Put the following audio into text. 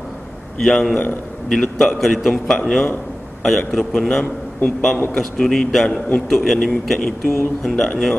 Yang diletakkan di tempatnya, ayat ke-26, umpama kasturi, dan untuk yang demikian itu hendaknya.